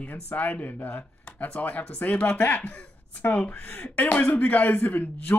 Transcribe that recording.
Inside, and that's all I have to say about that. So, anyways, I hope you guys have enjoyed.